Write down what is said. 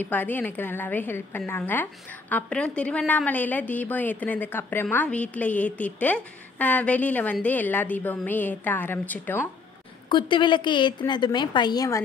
பாதி எனக்கு நல்லாவே ஹெல்ப் பண்ணாங்க. அப்புறம் திருவண்ணாமலையில் தீபம் ஏற்றுனதுக்கு அப்புறமா வீட்டில் ஏற்றிட்டு வெளியில் வந்து எல்லா தீபமுமே ஏற்ற ஆரம்பிச்சிட்டோம். குத்து விளக்கு ஏற்றுனதுமே பையன் வந்து.